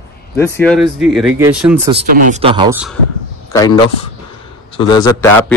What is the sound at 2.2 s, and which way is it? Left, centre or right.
Speech, right.